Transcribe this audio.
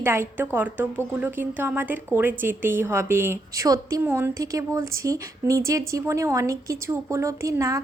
দায়িত্ব কর্তব্যগুলো কিন্তু আমাদের করে যেতেই হবে। সত্যি মন থেকে বলছি, নিজের জীবনে অনেক কিছু উপলব্ধি না।